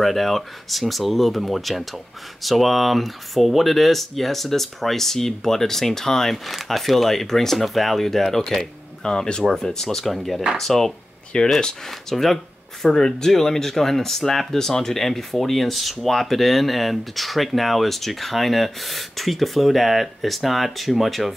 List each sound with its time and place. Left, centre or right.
0.0 s speech: centre
6.3 s speech: centre
11.3 s speech: left
11.9 s speech: centre